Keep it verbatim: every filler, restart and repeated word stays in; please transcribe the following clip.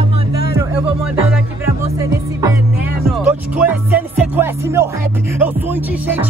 Mandando, eu vou mandando aqui pra você nesse veneno. Tô te conhecendo e cê conhece meu rap. Eu sou indigente.